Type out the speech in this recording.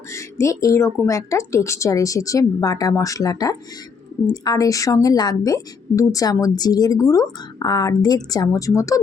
দিয়ে এইরকম একটা টেক্সচার এসেছে বাটা মশলাটা। আর এর সঙ্গে লাগবে 2 চামচ জিরের গুঁড়ো আর 1.5 চামচ মতো।